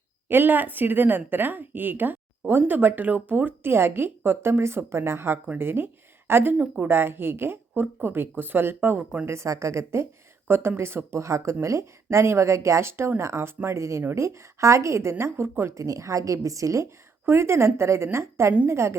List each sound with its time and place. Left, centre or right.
0.3 s speech: right
9.2 s a woman's voice: right
15.8 s a woman's voice: right
17.2 s speech: right